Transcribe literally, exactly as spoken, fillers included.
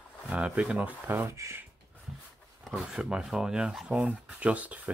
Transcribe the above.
Uh, big enough pouch. Probably fit my phone, yeah. Phone just fits.